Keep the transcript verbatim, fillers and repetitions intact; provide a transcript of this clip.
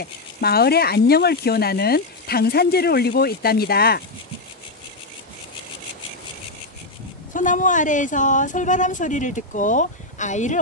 마을의 안녕을 기원하는 당산제를 올리고 있답니다. 소나무 아래에서 솔바람 소리를 듣고 아이를